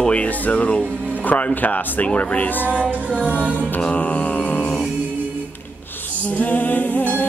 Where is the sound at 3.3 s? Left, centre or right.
Left.